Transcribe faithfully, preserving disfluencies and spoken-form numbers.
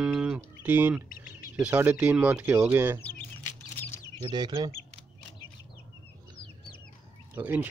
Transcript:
तीन से साढ़े तीन मंथ के हो गए हैं, ये देख लें। तो इन।